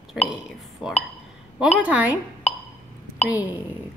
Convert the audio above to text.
3, 4. One more time. 3,